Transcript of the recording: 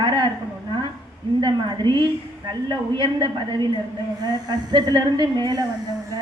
யாரா இருக்கணும்னா இந்த மாதிரி நல்ல உயர்ந்த பதவியில் இருந்தவங்க, கஷ்டத்திலிருந்து மேலே வந்தவங்க.